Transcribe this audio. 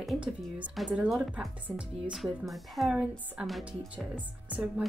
Interviews. I did a lot of practice interviews with my parents and my teachers. So my